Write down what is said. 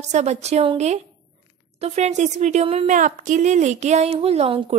सब अच्छे होंगे। तो फ्रेंड्स, इस वीडियो में मैं आपके लिए लेके आई हूँ लॉन्ग।